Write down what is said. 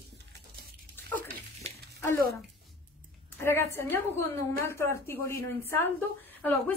Ok, allora ragazzi, andiamo con un altro articolino in saldo. Allora,